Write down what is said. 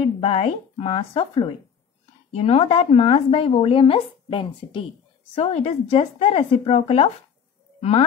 By mass of fluid. You know that mass by volume is density. So it is just the reciprocal of mass.